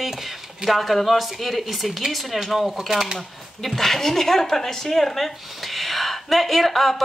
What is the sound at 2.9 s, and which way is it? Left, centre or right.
Speech, centre.